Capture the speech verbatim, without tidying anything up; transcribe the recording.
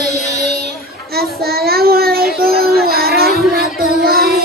Assalamualaikum warahmatullahi.